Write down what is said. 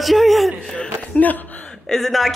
Show yet? No. Is it not?